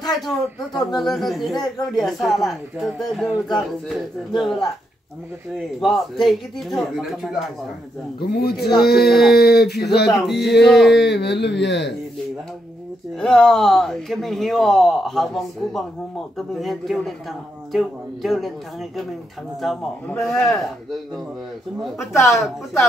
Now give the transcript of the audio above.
Thai tho to to na la na ti le ko dia sa la to te do za do la. Ba te ki ti tho. Ka mu che phi za ki ti ye me lu ye. Ya, ka ming hi o, ha bang ku bang hu mo, ka ming he Cheu Len Thang, Cheu Len Thang he ka ming Thang cha mo. Me he. Pata, pata.